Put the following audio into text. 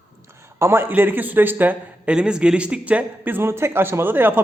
Ama ileriki süreçte elimiz geliştikçe biz bunu tek aşamada da yapabiliriz.